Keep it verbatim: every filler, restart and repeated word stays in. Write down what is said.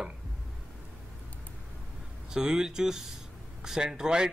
So we will choose centroid.